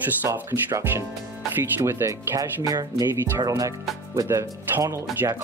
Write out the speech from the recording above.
Soft construction, featured with a cashmere navy turtleneck with a tonal jacquard.